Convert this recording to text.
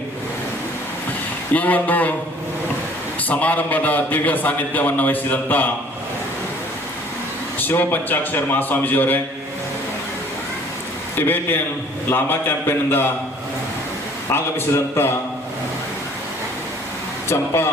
ಈ ಒಂದು ಸಮಾರಂಭದ ದಿವ್ಯ ಸಾನ್ನಿಧ್ಯವನ್ನು ವಹಿಸಿದಂತ ಶಿವಪಂಚಾಕ್ಷರ ಮಹಾಸ್ವಾಮೀಜಿಯವರೇ, ಟಿಬೇಟಿಯನ್ ಲಾಮಾ ಕ್ಯಾಂಪಿನಿಂದ ಆಗಮಿಸಿದಂತ ಚಂಪಾ.